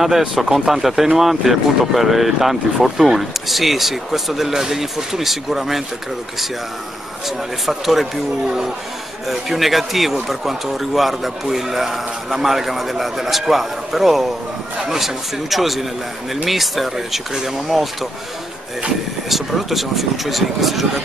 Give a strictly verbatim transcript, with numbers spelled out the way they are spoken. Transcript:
Adesso con tanti attenuanti appunto per i tanti infortuni. Sì, sì, questo del, degli infortuni sicuramente credo che sia, insomma, il fattore più, eh, più negativo per quanto riguarda poi l'amalgama della, della squadra, però noi siamo fiduciosi nel, nel mister, ci crediamo molto eh, e soprattutto siamo fiduciosi in questi giocatori.